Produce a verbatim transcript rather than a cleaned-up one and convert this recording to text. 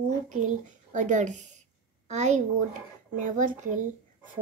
Who kill others. I would never kill.